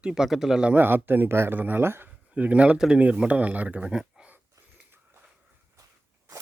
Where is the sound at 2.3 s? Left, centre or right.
Centre.